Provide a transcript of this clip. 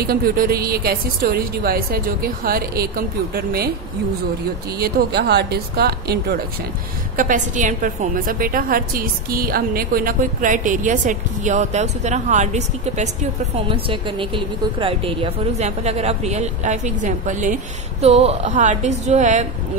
Computer ये एक ऐसी स्टोरेज डिवाइस है जो कि हर एक कंप्यूटर में यूज़ हो रही होती है। ये तो हो गया हार्ड डिस्क का introduction. Capacity and performance. अब बेटा हर चीज़ की हमने कोई ना कोई क्राइटेरिया सेट किया होता है, उसी तरह हार्ड डिस्क की कैपेसिटी और परफॉर्मेंस चेक करने के लिए भी कोई criteria. For example अगर आप real life example लें तो हार्ड डिस्क जो है